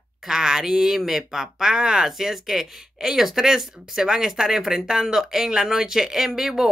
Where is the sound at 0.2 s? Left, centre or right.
Centre.